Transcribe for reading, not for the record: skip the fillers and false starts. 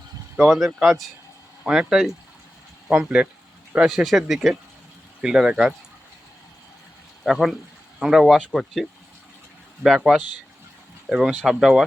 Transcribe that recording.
তো আমাদের কাজ অনেকটাই কমপ্লিট, প্রায় শেষের দিকে ফিল্টারের কাজ। এখন আমরা ওয়াশ করছি, ব্যাক ওয়াশ এবং সাবডা ওয়াশ।